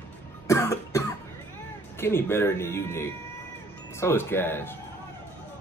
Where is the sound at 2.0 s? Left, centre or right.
Centre.